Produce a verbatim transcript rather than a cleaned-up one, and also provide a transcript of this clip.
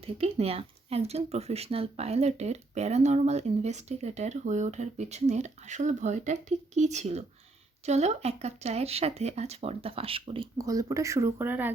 থেকে নেওয়া। একজন প্রফেশনাল পাইলটের প্যারানর্মাল ইনভেস্টিগেটর হয়ে ওঠার পেছনের আসল ভয়টা ঠিক কী ছিল? চলো এক কাপ চায়ের সাথে আজ পর্দা ফাঁস করি। গল্পটা শুরু করার আগে।